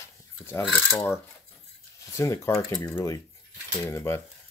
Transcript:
If it's out of the car, if it's in the car, it can be really pain in the butt.